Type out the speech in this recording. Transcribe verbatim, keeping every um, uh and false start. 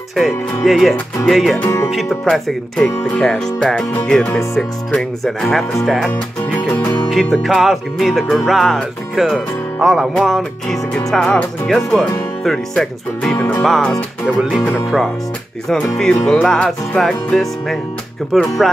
Take. Yeah, yeah, yeah, yeah. We'll keep the price and take the cash back and give me six strings and a half a stack. You can keep the cars, give me the garage, because all I want are keys and guitars. And guess what? thirty seconds, we're leaving the Mars. Yeah, we're leaping across these undefeatable odds. It's like this man can put a price.